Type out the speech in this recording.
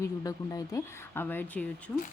చూడకుండా అయితే అవాయిడ్ చేయొచ్చు.